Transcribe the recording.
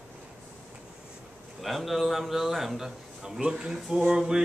Lambda, lambda, lambda. I'm looking for a way.